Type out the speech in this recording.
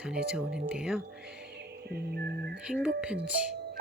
전해져 오는데요. 행복편지.